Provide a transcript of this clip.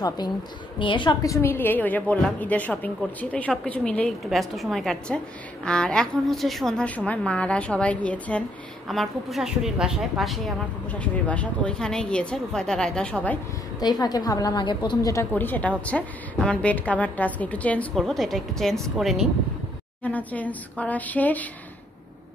Shopping নিয়ে সব কিছু মিলিয়েই, ওই যে বললাম ঈদের শপিং করছি, তো এই সব কিছু মিলিয়েই একটু ব্যস্ত সময় কাটছে। আর এখন হচ্ছে সন্ধ্যার সময়, মারা সবাই গিয়েছেন আমার ফুপু শাশুড়ির বাসায়, পাশেই আমার ফুপু শাশুড়ির বাসা, তো ওইখানেই গিয়েছে রুফায়দা রায়দা সবাই। তো এই ফাঁকে ভাবলাম আগে প্রথম যেটা করি সেটা হচ্ছে আমার বেড কাভারটা আজকে একটু চেঞ্জ করবো, তো এটা একটু চেঞ্জ করে নিই। এখানে চেঞ্জ করা শেষ।